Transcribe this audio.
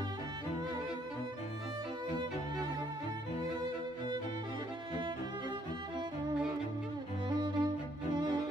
(no speech)